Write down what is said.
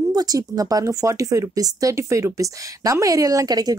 ரொம்ப சீப்புங்க. பாருங்க, 45 rupees, 35 rupees. நம்ம ஏரியாலலாம் கிடைக்க.